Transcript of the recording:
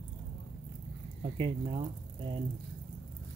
Okay, now then.